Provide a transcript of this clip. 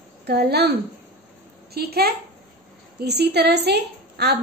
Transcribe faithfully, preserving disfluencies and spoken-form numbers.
कलम। ठीक है, इसी तरह से आप।